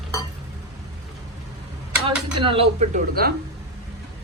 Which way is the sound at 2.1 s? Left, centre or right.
Centre.